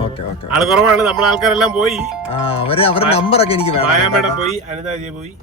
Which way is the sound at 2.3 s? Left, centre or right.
Centre.